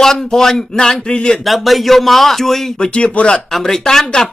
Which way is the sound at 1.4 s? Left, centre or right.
Centre.